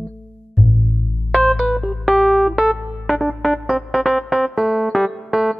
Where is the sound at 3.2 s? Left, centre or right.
Centre.